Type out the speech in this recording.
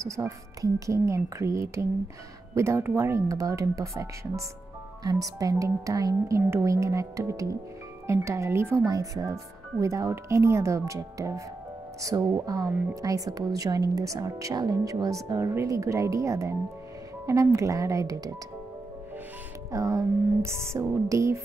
Of thinking and creating without worrying about imperfections. I'm spending time in doing an activity entirely for myself without any other objective. So I suppose joining this art challenge was a really good idea then, and I'm glad I did it. So day